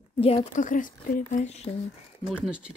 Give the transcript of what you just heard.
Я как раз перевожу. Можно.